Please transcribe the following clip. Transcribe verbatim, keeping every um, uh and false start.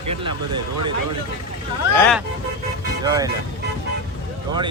કેટલા બધા દોડી દોડી, હે, જોઈ લે દોડી.